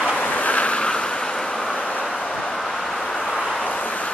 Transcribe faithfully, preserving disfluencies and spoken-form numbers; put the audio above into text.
(no speech)